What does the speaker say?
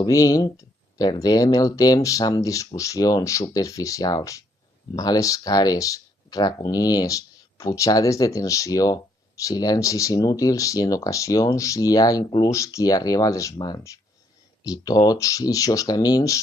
Sovint perdem el temps amb discussions superficials, males cares, raconies, pujades de tensió, silencis inútils i en ocasions hi ha inclús qui arriba a les mans. I tots ixos camins.